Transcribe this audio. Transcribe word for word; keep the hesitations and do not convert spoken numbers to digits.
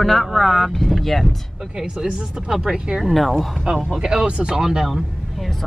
We're not robbed yet. Okay, so is this the pub right here? No. Oh, okay. Oh, so it's on down. Yes.